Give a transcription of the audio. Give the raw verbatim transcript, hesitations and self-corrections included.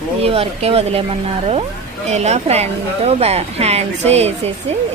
ఈ వర్కే వదిలేమన్నారు. ఇలా ఫ్రంట్ హ్యాండ్స్ వేసేసి.